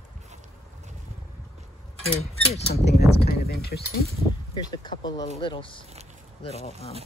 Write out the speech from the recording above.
Here's something that's kind of interesting. Here's a couple of little